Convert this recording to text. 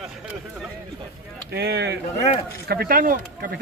Καπιτάνο.